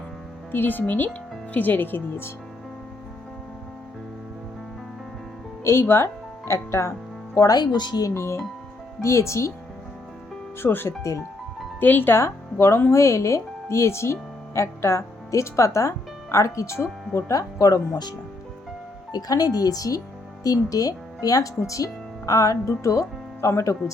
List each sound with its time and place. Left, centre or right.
0.5 s speech: left
5.8 s speech: left
7.3 s speech: left
8.1 s speech: left
10.6 s speech: left
12.1 s speech: left
15.3 s speech: left
17.2 s speech: left
19.3 s speech: left